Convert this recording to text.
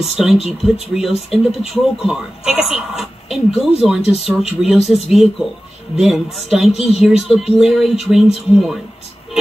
Steinke puts Rios in the patrol car. Take a seat. And goes on to search Rios' vehicle. Then Steinke hears the blaring train's horns.